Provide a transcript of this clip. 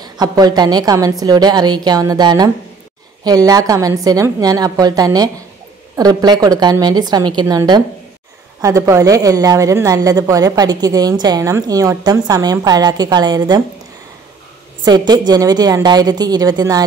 അപ്പോൾ തന്നെ കമൻസിലൂടെ അറിയിക്കാവുന്നതാണ്. എല്ലാ കമൻസിനും ഞാൻ അപ്പോൾ തന്നെ റിപ്ലൈ കൊടുക്കാൻ വേണ്ടി ശ്രമിക്കുന്നുണ്ട്. അതുപോലെ എല്ലാവരും നല്ലതുപോലെ പഠിക്കുകയും ചെയ്യണം. ഇനി ഒട്ടും സമയം പാഴാക്കി കളയരുത്. സെറ്റ് ജനുവരി 2024.